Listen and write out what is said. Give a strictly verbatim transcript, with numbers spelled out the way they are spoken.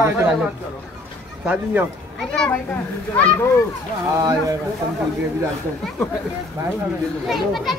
शादी जाओ। हाँ यार, तुम भी जानता हूँ।